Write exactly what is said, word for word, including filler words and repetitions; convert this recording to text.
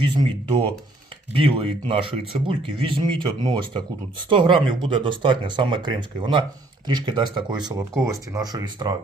Візьміть до білої нашої цибульки, візьміть одну ось таку тут. сто грамів буде достатньо, саме кримської. Вона трішки дасть такої солодковості нашої страви.